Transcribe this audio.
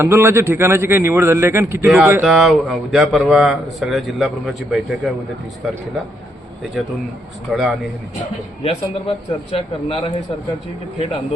आंदोलनाच्या ठिकाणाची काही निवड झाली आहे का आणि किती ते लोक? आता उद्या परवा सगळ्या जिल्हा प्रमुखाची बैठक आहे उद्या 30 तारखेला, त्याच्यातून स्थळं आणि हे निश्चित करू. या संदर्भात चर्चा करणार आहे सरकारची की थेट आंदोलन?